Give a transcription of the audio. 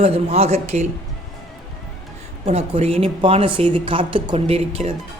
முழுவதுமாக கேள். உனக்கு ஒரு இனிப்பான செய்தி காத்து கொண்டிருக்கிறது.